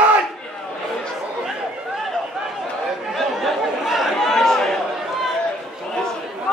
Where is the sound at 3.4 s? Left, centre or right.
Centre.